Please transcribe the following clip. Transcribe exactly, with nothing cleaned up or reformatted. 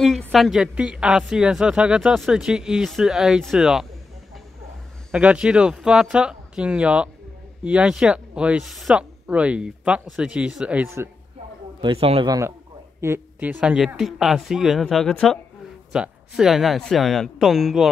一三节 D R C 元色车个车四七一四 A 次哦，那个七路发车经由宜兰线回送瑞芳四七一四 A 次，回送瑞芳了。一第三节 D R C 元色车个车在四两站四两站通过。